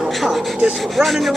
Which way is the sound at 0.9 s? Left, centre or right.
Centre.